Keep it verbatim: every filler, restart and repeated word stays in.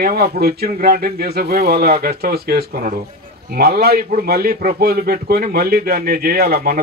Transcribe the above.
ఏమో అప్పుడు వచ్చిన గ్రాంట్ని తీసుకుపోయి వాళ్ళ గెస్ట్ హౌస్కి వేసుకున్నాడు. మళ్ళా ఇప్పుడు మళ్ళీ ప్రపోజల్ పెట్టుకొని మళ్ళీ దాన్ని చేయాలి. మన.